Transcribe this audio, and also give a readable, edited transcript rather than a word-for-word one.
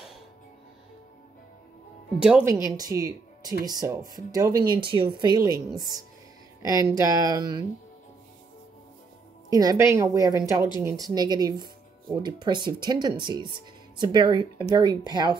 Delving into yourself, delving into your feelings, and, you know, being aware of indulging into negative or depressive tendencies. It's a very, very powerful.